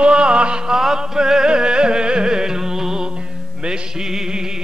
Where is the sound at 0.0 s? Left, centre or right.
Right.